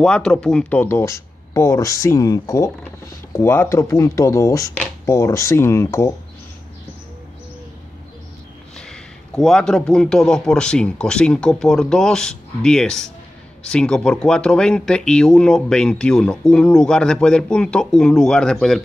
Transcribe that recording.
4.2 por 5, 4.2 por 5, 4.2 por 5, 5 por 2, 10. 5 por 4, 20 y 1, 21. Un lugar después del punto, un lugar después del